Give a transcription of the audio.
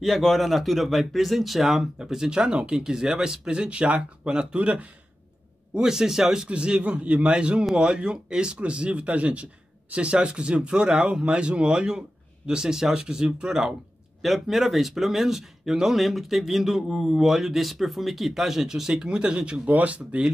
E agora a Natura vai presentear não, quem quiser vai se presentear com a Natura, o essencial exclusivo e mais um óleo exclusivo, tá, gente? Essencial exclusivo floral, mais um óleo do essencial exclusivo floral. Pela primeira vez, pelo menos eu não lembro de ter vindo o óleo desse perfume aqui, tá, gente? Eu sei que muita gente gosta dele.